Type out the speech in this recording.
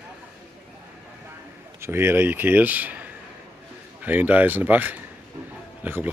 So here are your Kias, Hyundai's in the back, and a couple of